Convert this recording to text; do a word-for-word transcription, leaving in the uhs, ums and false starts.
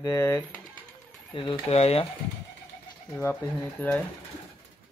गया एक, ये दूसरा आया, ये वापस निकला है।